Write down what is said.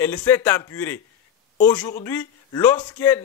Elle s'est empirée. Aujourd'hui, lorsque